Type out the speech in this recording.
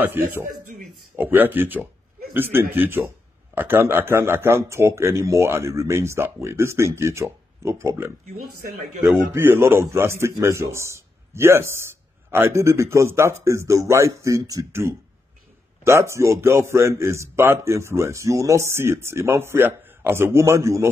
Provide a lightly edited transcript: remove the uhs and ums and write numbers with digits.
Ka ị chọ. Let's do it. Ọkwa ya ka ị chọ. This thing ka ị chọ. I can't talk anymore and it remains that way. This thing ka ị chọ. No problem. You want to send my girl? There will be a lot of drastic measures. Yes, I did it because that is the right thing to do. That your girlfriend is bad influence. You will not see it. Imam Fuya, as a woman, you will not.